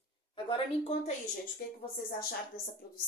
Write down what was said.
Agora me conta aí, gente, o que é que vocês acharam dessa produção.